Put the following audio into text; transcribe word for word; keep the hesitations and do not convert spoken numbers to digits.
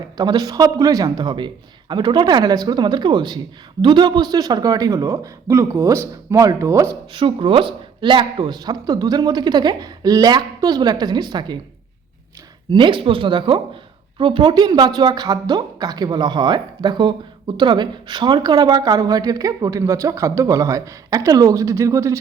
তো আমাদের সবগুলোই জানতে হবে। আমি টোটালটা অ্যানালাইজ করে তোমাদেরকে বলছি। দুধে উপস্থিত শর্করাটি হলো glucose, maltose, sucrose, lactose. সাধারণত দুধের মধ্যে কি থাকে? ল্যাকটোজ বলে একটা জিনিস থাকে। নেক্সট প্রশ্ন দেখো, প্রোটিন বাঁচোয়া খাদ্য কাকে বলা হয়? দেখো, উত্তর হবে শর্করা বা কার্বোহাইড্রেটকে প্রোটিন বাঁচোয়া খাদ্য বলা হয়। একটা লোক যদি দীর্ঘদিন